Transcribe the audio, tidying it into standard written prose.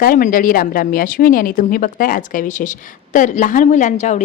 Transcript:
नमस्कार मंडळी, रामराम. मी अश्विनी आणि तुम्ही बघताय आज काय विशेष. तर लहान मुलांच्या आवडी.